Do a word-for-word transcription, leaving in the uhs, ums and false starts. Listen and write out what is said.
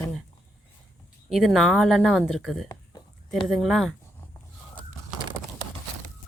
இது நாலெண்ணா வந்திருக்குது, தெரியுதுங்களா?